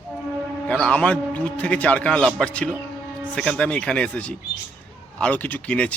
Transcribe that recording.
কেন আমার 2 থেকে 4খানা লাভবার্ড ছিল, সেখান থেকে আমি এখানে এসেছি, আরও কিছু কিনেছি।